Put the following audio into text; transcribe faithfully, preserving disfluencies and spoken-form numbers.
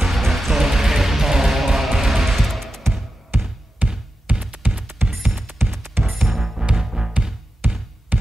Talking horrors.